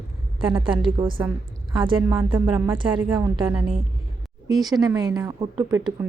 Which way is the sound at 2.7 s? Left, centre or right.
Centre.